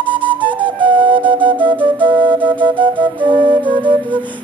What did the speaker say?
(no speech)